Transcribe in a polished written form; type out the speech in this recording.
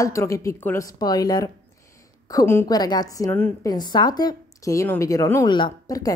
Altro che piccolo spoiler. Comunque ragazzi, non pensate che io non vi dirò nulla, perché